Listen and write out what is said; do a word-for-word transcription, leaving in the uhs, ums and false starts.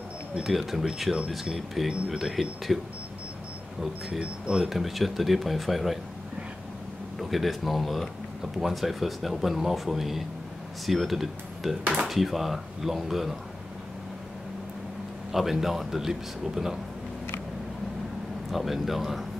We take the temperature of this guinea pig with the head tilt. Okay, oh, the temperature thirty-eight point five, right? Okay, that's normal. I put one side first, then open the mouth for me. See whether the, the, the teeth are longer or not. Up and down, the lips open up. Up and down. Uh.